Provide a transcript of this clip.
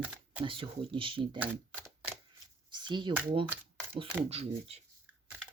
На сьогоднішній день. Всі його осуджують.